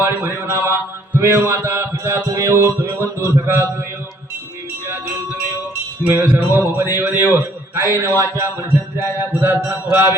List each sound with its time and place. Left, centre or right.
0.0 s a man's voice: right
1.5 s mantra: right
6.0 s a man's voice: right
8.1 s mantra: right
9.3 s a man's voice: right